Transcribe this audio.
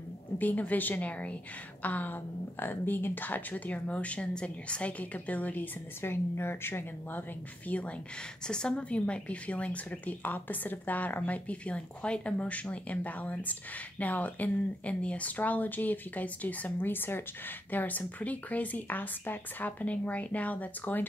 Being a visionary, being in touch with your emotions and your psychic abilities, and this very nurturing and loving feeling. So some of you might be feeling sort of the opposite of that, or might be feeling quite emotionally imbalanced. Now, in the astrology, if you guys do some research, there are some pretty crazy aspects happening right now that's going to